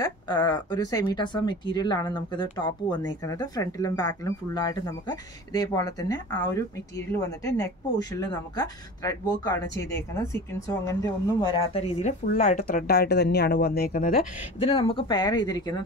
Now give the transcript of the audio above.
ഒരു സെമി ടസർ മെറ്റീരിയലാണ് നമുക്കിത് ടോപ്പ് വന്നേക്കുന്നത്. ഫ്രണ്ടിലും ബാക്കിലും ഫുള്ളായിട്ട് നമുക്ക് ഇതേപോലെ തന്നെ ആ ഒരു മെറ്റീരിയൽ വന്നിട്ട് നെക്ക് പോർഷനിൽ നമുക്ക് ത്രെഡ് വർക്ക് ആണ് ചെയ്തേക്കുന്നത്. സീക്വൻസോ അങ്ങനത്തെ ഒന്നും വരാത്ത രീതിയിൽ ഫുള്ളായിട്ട് ത്രെഡായിട്ട് തന്നെയാണ് വന്നേക്കുന്നത്. ഇതിന് നമുക്ക് പെയർ ചെയ്തിരിക്കുന്നത്.